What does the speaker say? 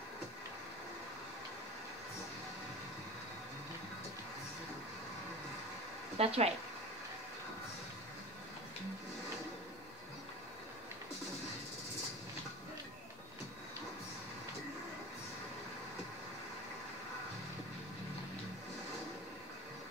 That's right.